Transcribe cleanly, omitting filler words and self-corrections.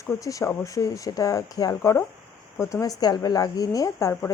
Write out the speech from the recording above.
করছি অবশ্যই সেটা খেয়াল করো। প্রথমে স্ক্যাল্পে লাগিয়ে নিয়ে তারপরে।